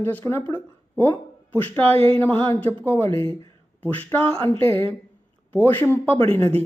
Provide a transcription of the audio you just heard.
చేసుకున్నప్పుడు ఓం పుష్టాయై నమః అని చెప్పుకోవాలి. పుష్ట అంటే పోషింపబడినది.